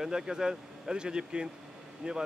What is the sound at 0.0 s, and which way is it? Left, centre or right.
Speech, centre.